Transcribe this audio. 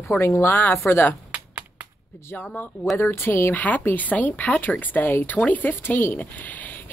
Reporting live for the Pajama Weather Team. Happy St. Patrick's Day 2015.